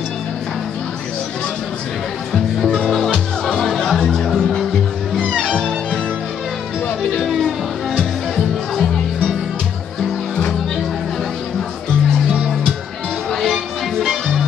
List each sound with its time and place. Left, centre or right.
3.1 s music: centre
13.3 s music: centre